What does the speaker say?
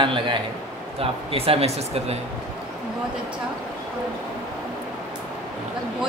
लगा है तो आप कैसा महसूस कर रहे हैं? बहुत अच्छा और बहुत।